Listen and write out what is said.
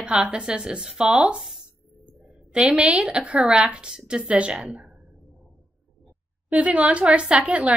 Hypothesis is false. They made a correct decision. Moving on to our second learning.